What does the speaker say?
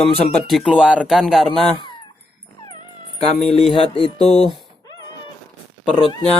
Belum sempat dikeluarkan karena kami lihat itu perutnya.